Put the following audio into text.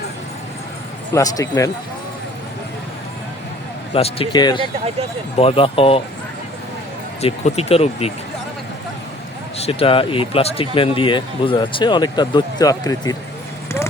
Plastic man, প্লাস্টিকের ভয়াবহ যে ক্ষতিকারক দিক সেটা এই প্লাস্টিক ম্যান দিয়ে বোঝা যাচ্ছে। অনেকটা দৈত্য আকৃতির।